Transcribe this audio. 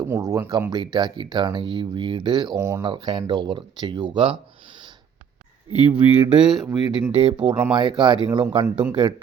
മുഴുവൻ കംപ്ലീറ്റ് ആക്കിയിട്ടാണ് ഈ വീട് owner hand over ചെയ്യുക. ഈ വീടിന്റെ പൂർണ്ണമായ കാര്യങ്ങളും കണ്ടും കേട്ടും.